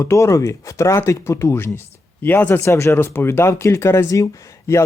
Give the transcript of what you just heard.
Моторові втратить потужність. Я за це вже розповідав кілька разів. Я